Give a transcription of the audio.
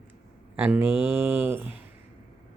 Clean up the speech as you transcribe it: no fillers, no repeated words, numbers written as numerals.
อันนี้